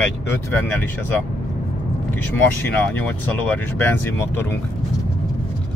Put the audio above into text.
Megy 50-nel is ez a kis masina, 8 lóerős benzinmotorunk.